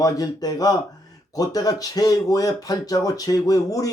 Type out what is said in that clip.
좋아질 때가 그때가 최고의 팔자고 최고의 운이.